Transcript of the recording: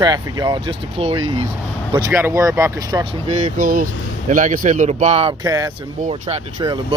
Traffic, y'all, just employees. But you got to worry about construction vehicles and, like I said, little bobcats and more tractor trailer.